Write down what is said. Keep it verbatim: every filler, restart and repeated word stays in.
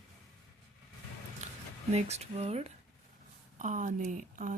Next word ಆನೆ.